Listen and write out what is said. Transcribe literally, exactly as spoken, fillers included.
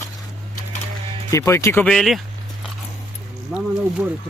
І по якій кобилі? Мама на уборі.